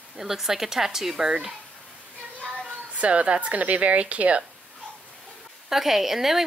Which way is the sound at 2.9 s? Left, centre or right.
Right.